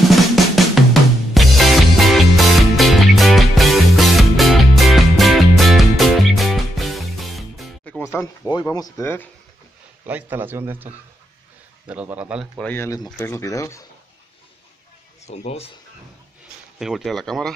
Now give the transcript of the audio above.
¿Cómo están? Hoy vamos a tener la instalación de estos, de los barandales. Por ahí ya les mostré los videos. Son dos. Dejo voltear la cámara.